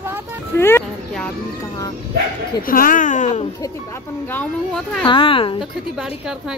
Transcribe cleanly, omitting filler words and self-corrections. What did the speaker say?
शहर के आदमी कहाँ खेती। हाँ। खेती अपन गांव में हुआ था। हाँ। तो खेती बाड़ी करता है।